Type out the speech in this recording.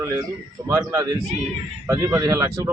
లేదు. సుమారుగా నాకు తెలిసి 10-15 లక్షల.